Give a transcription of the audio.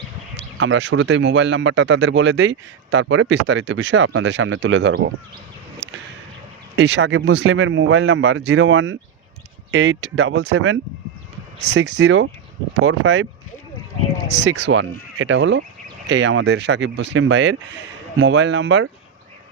আমরা শুরুতেই মোবাইল নাম্বারটা তাদের বলে দেই, তারপরে বিস্তারিত বিষয় আপনাদের সামনে তুলে ধরব। এই সাকিব মুসলিমের মোবাইল নাম্বার 01877604561। এটা হলো এই আমাদের সাকিব মুসলিম ভাইয়ের মোবাইল নাম্বার।